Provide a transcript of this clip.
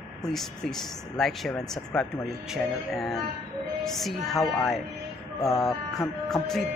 Please, please like, share and subscribe to my YouTube channel and see how I complete.